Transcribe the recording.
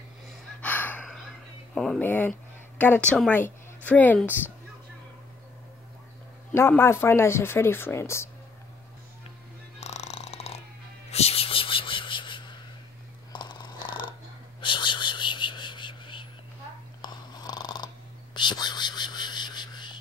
Oh man, gotta tell my friends. Not my Five Nights at Freddy friends.